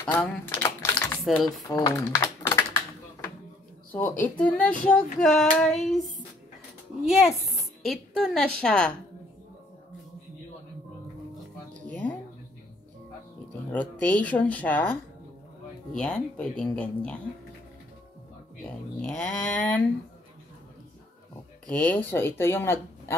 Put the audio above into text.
Ang cellphone. So, ito na siya, guys. Yes, ito na siya. Yan. Pwedeng rotation siya. Yan, pwedeng ganyan. Ganyan. Okay, so ito yung